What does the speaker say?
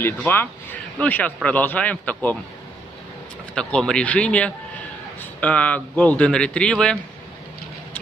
Или два. Ну, сейчас продолжаем в таком режиме. Golden Retriever.